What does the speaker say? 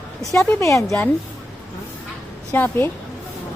Shopee ba yan dyan? Shopee?